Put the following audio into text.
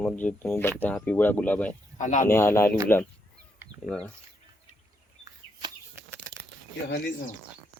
समोर जे तुम्ही बघता हा पिवळा गुलाब आहे आणि हा लाल गुलाब. हे बघा. हे हनीच.